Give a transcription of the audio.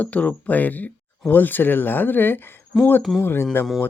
ರೂಪಾಯಿ. ಹೋಲ್ಸೇಲಲ್ಲಾದರೆ 33ರಿಂದ.